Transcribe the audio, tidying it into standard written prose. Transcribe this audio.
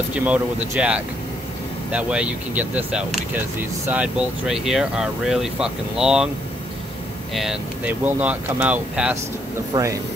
Lift your motor with a jack. That way you can get this out, because these side bolts right here are really fucking long and they will not come out past the frame.